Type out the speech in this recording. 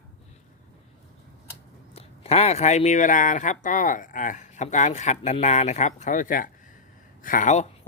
ถ้าใครมีเวลานะครับก็ ทำการขัดนานๆนะครับ เขาจะ ขาว